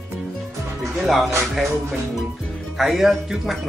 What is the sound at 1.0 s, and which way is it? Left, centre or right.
Speech, centre.